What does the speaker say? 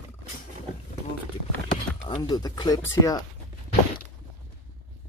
Undo the clips here.